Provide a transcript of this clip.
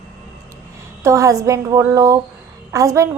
তো হাজব্যান্ড।